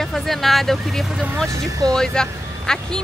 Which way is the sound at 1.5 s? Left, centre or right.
Right.